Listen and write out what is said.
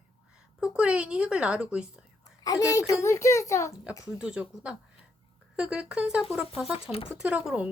포크레인이 흙을 나르고 있어요. 아니, 이거 불도저. 아, 불도저구나. 흙을 큰 삽으로 파서 점프 트럭으로.